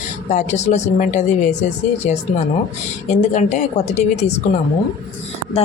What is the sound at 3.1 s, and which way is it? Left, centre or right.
Speech, left.